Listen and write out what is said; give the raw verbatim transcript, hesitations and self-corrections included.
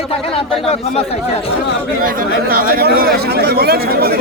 থাকেন, আন্তরিকভাবে ক্ষমা চাই।